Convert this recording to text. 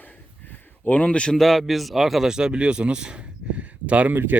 Onun dışında biz arkadaşlar biliyorsunuz tarım ülke.